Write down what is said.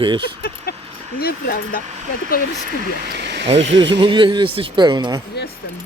Nieprawda, ja tylko jem skubię. Ale przecież mówiłeś, że jesteś pełna. Jestem.